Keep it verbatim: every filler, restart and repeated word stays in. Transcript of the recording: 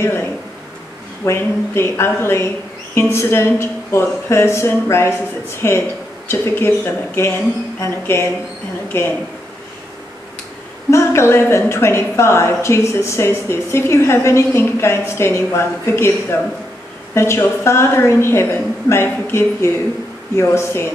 When the ugly incident or the person raises its head, to forgive them again and again and again. Mark eleven twenty-five, Jesus says this, "If you have anything against anyone, forgive them, that your Father in heaven may forgive you your sins."